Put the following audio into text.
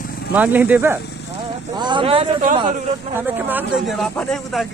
मांग नहीं देबे? हाँ, हम एक मास्क दे देब, अपन नहीं उतार।